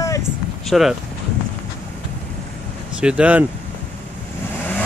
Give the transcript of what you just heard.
Shut up. Let's get done.